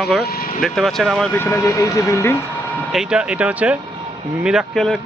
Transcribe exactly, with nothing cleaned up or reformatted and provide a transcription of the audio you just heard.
নগর দেখতে পাচ্ছেন আমার পিছনে যে এই যে বিল্ডিং, এইটা এটা হচ্ছে মিরাক্কেলের।